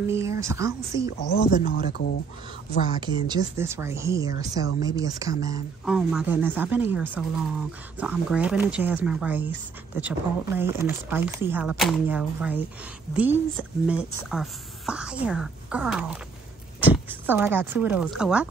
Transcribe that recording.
There, so I don't see all the nautical rocking, just this right here. So maybe it's coming. Oh my goodness, I've been in here so long. So I'm grabbing the jasmine rice, the chipotle, and the spicy jalapeno, right? These mitts are fire, girl. So I got two of those. Oh, I